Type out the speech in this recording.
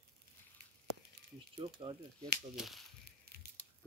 İş çok da hadi geç kalıyoruz.